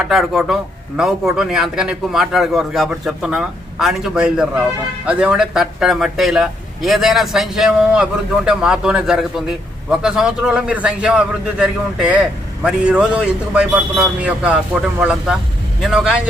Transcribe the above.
మాట్లాడుకోవటం, నవ్వుకోవటం, నేను అంతకన్నా ఎక్కువ మాట్లాడకూడదు కాబట్టి చెప్తున్నాను. ఆ నుంచి బయలుదేరి రావటం. అదేమంటే తట్టడ మట్టేలా ఏదైనా సంక్షేమం అభివృద్ధి ఉంటే మాతోనే జరుగుతుంది. ఒక సంవత్సరంలో మీరు సంక్షేమం అభివృద్ధి జరిగి ఉంటే మరి ఈరోజు ఎందుకు భయపడుతున్నారు మీ యొక్క కూటమి వాళ్ళంతా? నిన్న ఒక ఆయన